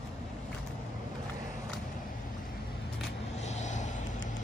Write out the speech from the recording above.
(no speech)